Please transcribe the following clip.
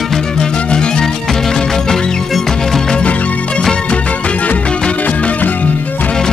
(no speech)